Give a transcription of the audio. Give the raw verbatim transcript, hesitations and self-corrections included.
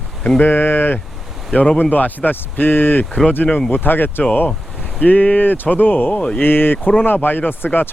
근데 여러분도 아시다시피 그러지는 못하겠죠. 이 저도 이 코로나 바이러스가